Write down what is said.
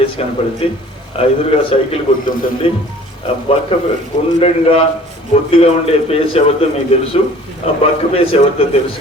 కనపడింది. ఆ ఎదురుగా సైకిల్ గుర్తుంటుంది. ఆ బక్క గుండ్రంగా బొద్దుగా ఉండే ఫేస్ ఎవరితో మీకు తెలుసు, ఆ బక్క ఫేస్ ఎవరితో తెలుసు.